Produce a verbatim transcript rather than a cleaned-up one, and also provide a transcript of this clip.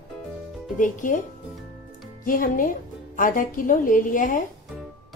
देखिए, ये हमने आधा किलो ले लिया है।